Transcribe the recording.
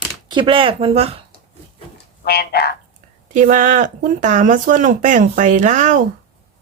คลิปแรกมันปะ แม่นจ้ะ ที่ว่าคุณตามาส่วนน้องแป้งไปเล่าว